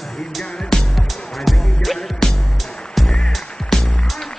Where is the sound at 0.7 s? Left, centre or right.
Centre.